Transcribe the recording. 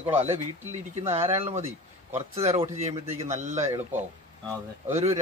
അല്ലെ വീട്ടിലിരിക്കുന്ന ആരാണെങ്കിലും മതി, കുറച്ച് നേരം ഓട്ടി ചെയ്യുമ്പോഴത്തേക്ക് നല്ല എളുപ്പമാവും. ഒരു.